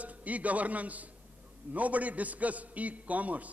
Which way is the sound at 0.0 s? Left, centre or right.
Right.